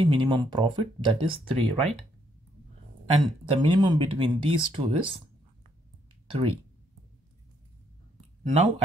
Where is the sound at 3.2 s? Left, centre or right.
Right.